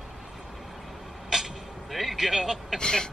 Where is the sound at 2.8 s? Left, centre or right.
Centre.